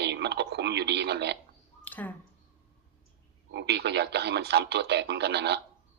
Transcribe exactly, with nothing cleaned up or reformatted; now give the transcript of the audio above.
มันก็คุ้มอยู่ดีนั่นแหละ ค่ะ หลวงพี่ก็อยากจะให้มันสามตัวแตกเหมือนกันนะนะ